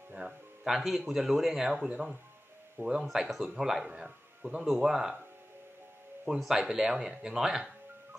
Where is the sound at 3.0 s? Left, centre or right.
Centre.